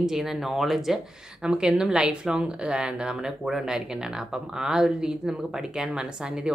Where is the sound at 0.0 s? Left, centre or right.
Centre.